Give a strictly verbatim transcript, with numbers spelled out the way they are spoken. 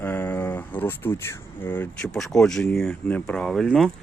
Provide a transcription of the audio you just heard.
Ростуть чи пошкоджені неправильно.